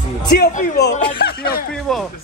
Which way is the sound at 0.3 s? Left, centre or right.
Left.